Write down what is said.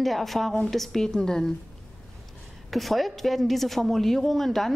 Der Erfahrung des Betenden. Gefolgt werden diese Formulierungen dann